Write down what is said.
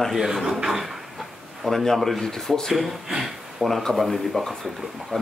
Hiya no. O na ɲamare di ti fo siren, o na kabandi di baka fo bure.